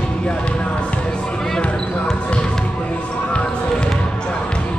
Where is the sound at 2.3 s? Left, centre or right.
Left.